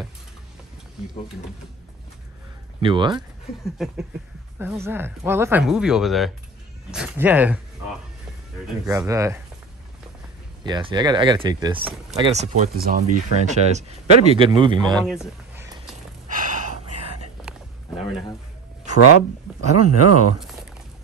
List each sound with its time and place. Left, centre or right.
2.8 s speech: centre
3.6 s speech: centre
8.8 s speech: centre
10.6 s speech: centre
12.2 s speech: centre
15.0 s speech: centre
18.9 s speech: left